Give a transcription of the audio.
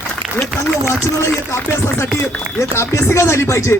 एक चांगलं वाचनालय, एक अभ्यासासाठी एक अभ्यासिका झाली पाहिजे.